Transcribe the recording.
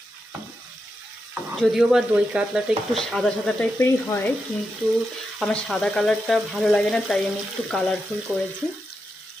যদিও বা দই কাতলাটা একটু সাদা সাদা টাইপেরই হয়, কিন্তু আমার সাদা কালারটা ভালো লাগে না, তাই আমি একটু কালারফুল করেছি।